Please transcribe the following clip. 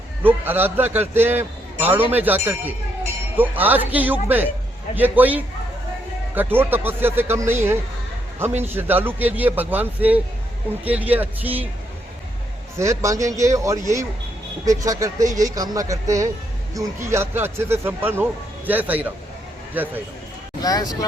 लोग आराधना करते हैं पहाड़ों में जाकर के, तो आज के युग में ये कोई कठोर तपस्या से कम नहीं है। हम इन श्रद्धालु के लिए भगवान से उनके लिए अच्छी सेहत मांगेंगे और यही उपेक्षा करते हैं, यही कामना करते हैं कि उनकी यात्रा अच्छे से संपन्न हो। जय साई राम, जय साई राम। Lions club.